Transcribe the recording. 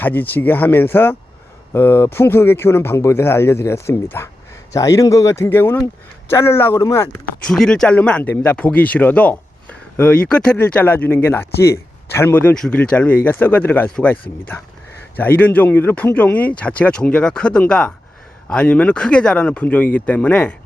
가지치기 하면서 풍성하게 키우는 방법에 대해서 알려드렸습니다. 자, 이런 거 같은 경우는 자르려고 그러면 줄기를 자르면 안 됩니다. 보기 싫어도 이 끝에를 잘라주는 게 낫지, 잘못하면 줄기를 자르면 여기가 썩어 들어갈 수가 있습니다. 자, 이런 종류들은 품종이 자체가 종자가 크든가 아니면 크게 자라는 품종이기 때문에.